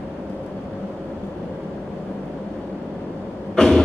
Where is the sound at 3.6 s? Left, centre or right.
Centre.